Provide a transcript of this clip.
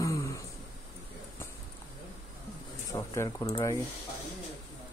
Software खुल रहा है ये।